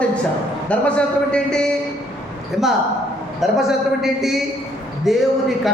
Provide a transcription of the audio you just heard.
ధర్మశాస్త్రం అంటే ఏంటి? ఏమ్మా, ధర్మశాస్త్రం అంటే ఏంటి? దేవుని.